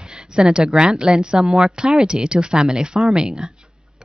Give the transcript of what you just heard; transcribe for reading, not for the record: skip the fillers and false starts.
Senator Grant lent some more clarity to family farming.